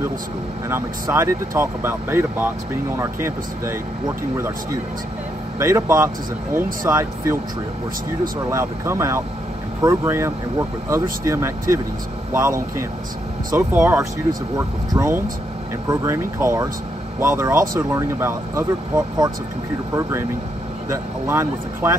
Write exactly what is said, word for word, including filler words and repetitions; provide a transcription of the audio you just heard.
Middle School, and I'm excited to talk about BetaBox being on our campus today, working with our students. BetaBox is an on-site field trip where students are allowed to come out and program and work with other STEM activities while on campus. So far, our students have worked with drones and programming cars, while they're also learning about other parts of computer programming that align with the class.